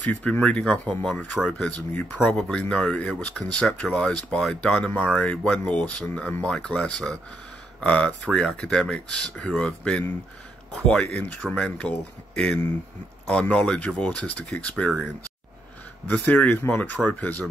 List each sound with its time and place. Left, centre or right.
0.1 s speech: centre
16.1 s speech: centre